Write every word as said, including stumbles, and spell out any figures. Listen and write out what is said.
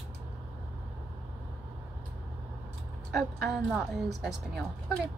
Oh, and that is Espanol. Okay.